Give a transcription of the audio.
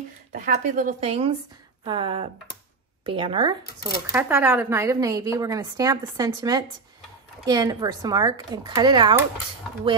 The Happy Little Things banner. So we'll cut that out of Night of Navy. We're gonna stamp the sentiment in Versamark and cut it out